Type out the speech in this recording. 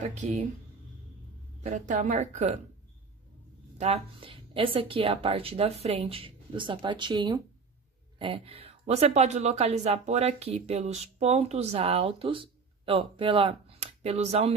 Aqui pra tá marcando, tá? Essa aqui é a parte da frente do sapatinho, né? Você pode localizar por aqui pelos pontos altos, ó, pelos